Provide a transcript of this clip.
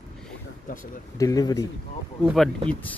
Delivery, Uber Eats.